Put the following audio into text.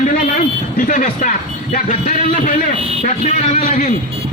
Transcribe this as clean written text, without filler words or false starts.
लावून तिथे बसतात. या गद्दारांना पहिले पटण्यावर आणावं लागेल.